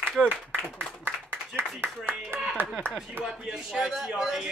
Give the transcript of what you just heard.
Good. Gypsy Train, GYPSYTRAIN.